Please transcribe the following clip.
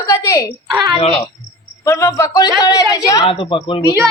કદે. ચલો. પણ મેં પકોડી ખવડાવી પછી. હા, તો પકોડી. બીજો.